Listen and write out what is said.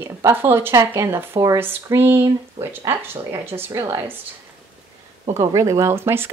Buffalo check and the forest green, which actually I just realized will go really well with my sky.